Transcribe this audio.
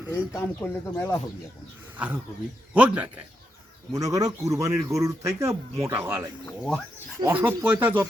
এই কাম করলে তো মেলা হবে এখন। আরো হবি, হোক না কেন, মনে করো কুরবানির গরুর থেকে মোটা হওয়া লাগবে। ও। অসৎ পয়সা যত।